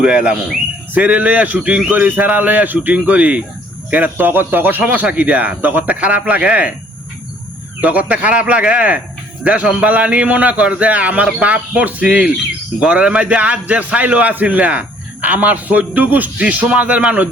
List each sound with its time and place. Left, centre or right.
0.0 s a man's voice: centre
7.8 s a man's voice: right